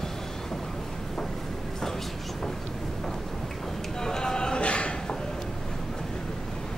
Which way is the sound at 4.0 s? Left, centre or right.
Centre.